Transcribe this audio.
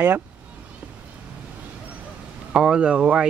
Up all the way.